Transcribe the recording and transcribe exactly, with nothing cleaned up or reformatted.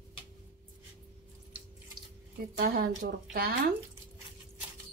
Kita hancurkan.